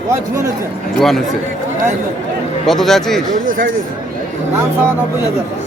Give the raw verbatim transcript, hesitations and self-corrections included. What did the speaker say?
জোয়ান হয়েছে। কত চাচ্ছিস? দাম সাওয়া নব্বই হাজার।